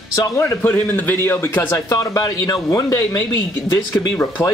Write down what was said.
So I wanted to put him in the video because I thought about it, you know, one day maybe this could be replaced.